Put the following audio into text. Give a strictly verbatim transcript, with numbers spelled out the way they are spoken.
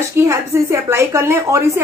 की हेल्प से इसे अप्लाई कर लें और इसे।